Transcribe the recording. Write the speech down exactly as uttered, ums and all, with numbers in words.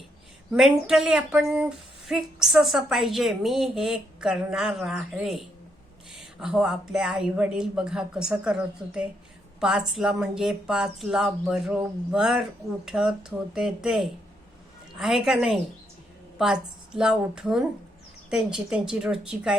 Mentally आपण fix असं पाहिजे, मी हे करणार आहे. अहो, आपले आई वडील बघा कसं करत होते. पाचला म्हणजे पाचला बरोबर उठत होते ते, आहे का नाही? पाचला उठून त्यांची त्यांची रोजची काय.